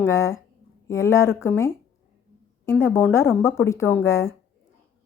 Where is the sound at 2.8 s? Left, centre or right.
Centre.